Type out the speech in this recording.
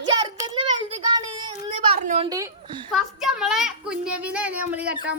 ചെറുതെന്ന് വലുത് എന്ന് പറഞ്ഞോണ്ട് ഫസ്റ്റ് നമ്മളെ കുഞ്ഞവിനെയാണ് നമ്മൾ കെട്ടാൻ.